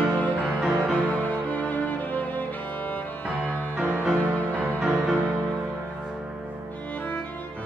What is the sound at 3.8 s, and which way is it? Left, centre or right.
Music, right.